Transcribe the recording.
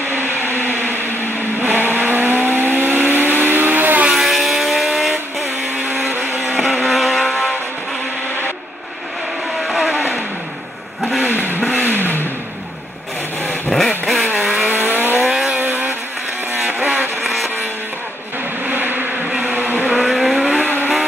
(no speech)